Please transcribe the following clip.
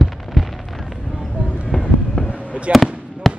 But yeah.